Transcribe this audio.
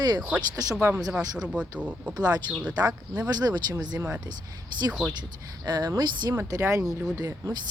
Ви хочете, щоб вам за вашу роботу оплачували, так? Неважливо, чим ви займаєтесь. Всі хочуть. Ми всі матеріальні люди, ми всі.